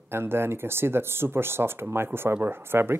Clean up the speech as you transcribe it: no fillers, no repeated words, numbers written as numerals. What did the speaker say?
And then you can see that super soft microfiber fabric.